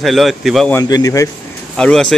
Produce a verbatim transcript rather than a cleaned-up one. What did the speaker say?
চাই লওক Activa one twenty five আৰু আছে।